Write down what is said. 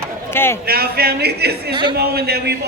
Okay. Now, family, this is the moment that we've